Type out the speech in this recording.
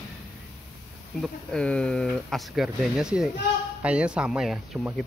Untuk Asgardanya sih kayaknya sama ya, cuma kita